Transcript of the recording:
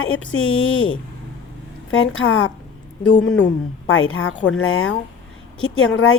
FC แฟนคลับดูหนุ่มไปทาคนแล้ว คิดอย่างไร